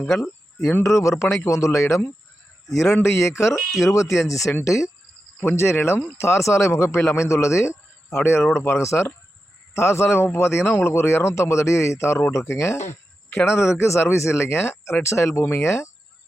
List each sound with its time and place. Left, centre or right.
0.8 s speech: left
2.6 s speech: centre
3.1 s speech: left
3.6 s speech: centre
3.9 s speech: left